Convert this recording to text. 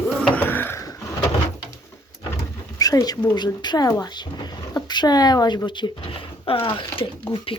Przejdź, Murzyn, przełaź. No przełaź, bo ci... Ach, ty głupi.